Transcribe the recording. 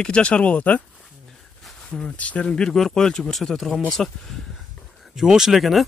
2 жашар болот, э? Тиштерин бир көрүп коелучу, көрсөтө турган болсо. Жоош эле экен, э?